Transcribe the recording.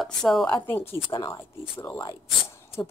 So I think he's gonna like these little lights to